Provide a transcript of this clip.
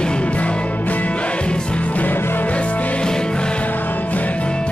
Places where the whiskey drowns.